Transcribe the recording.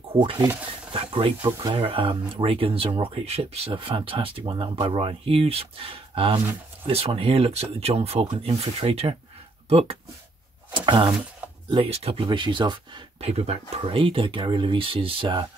Quarterly, that great book there, Rayguns and Rocket Ships, a fantastic one, that one by Ryan Hughes. This one here looks at the John Falcon Infiltrator book. Latest couple of issues of Paperback Parade, Gary Levis's